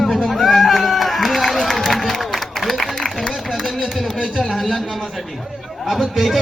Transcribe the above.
मोठं मोठं काम केलं. मी राहिलो सरपंच, लोकांनी सर्वात प्राधान्य असते लोकांच्या लहान लहान कामासाठी. आपण त्याच्या.